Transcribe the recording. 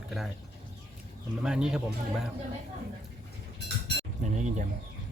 ก็ได้ ประมาณนี้ครับผมอยู่บ้าน อย่างนี้กินยำ